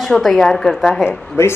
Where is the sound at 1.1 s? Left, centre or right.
Left.